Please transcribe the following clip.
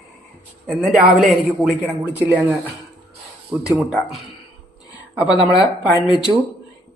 എന്നും രാവിലെ എനിക്ക് കുളിക്കണം, കുളിച്ചില്ല അങ്ങ് ബുദ്ധിമുട്ടാണ്. അപ്പോൾ നമ്മൾ പാൻ വെച്ചു.